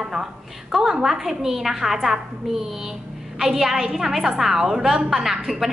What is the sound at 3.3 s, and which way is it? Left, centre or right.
A woman's voice, centre.